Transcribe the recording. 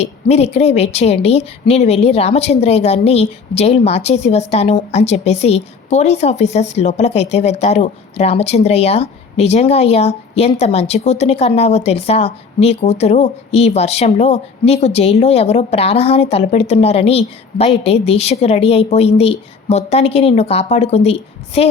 మీరు ఇక్కడే వెయిట్ చేయండి, నేను వెళ్ళి రామచంద్రయ్య గారిని జైలు మార్చేసి వస్తాను అని చెప్పేసి పోలీస్ ఆఫీసర్స్ లోపలికైతే వెళ్తారు. రామచంద్రయ్య, నిజంగా అయ్యా ఎంత మంచి కూతుర్ని కన్నావో తెలుసా? నీ కూతురు ఈ వర్షంలో నీకు జైల్లో ఎవరో ప్రాణహాని తలపెడుతున్నారని బయటే దీక్షకు రెడీ అయిపోయింది. మొత్తానికి నిన్ను కాపాడుకుంది. సేవ్.